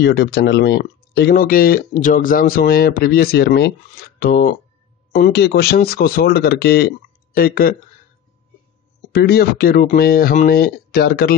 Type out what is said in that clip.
YouTube channel में। इग्नू के जो एग्ज़ाम्स हुए हैं प्रीवियस ईयर में, तो उनके क्वेश्चंस को सोल्व करके एक पीडीएफ के रूप में हमने तैयार कर।